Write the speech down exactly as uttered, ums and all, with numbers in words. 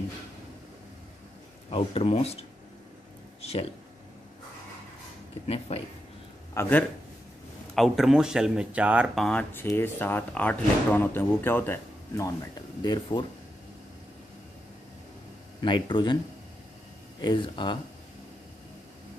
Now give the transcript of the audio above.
Outer most shell कितने? Five. अगर outer most shell में चार, पाँच, छः, सात, आठ इलेक्ट्रॉन होते हैं, वो क्या होता है? Non metal. Therefore nitrogen is a।